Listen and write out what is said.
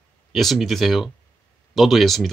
예수 믿으세요. 너도 예수 믿어.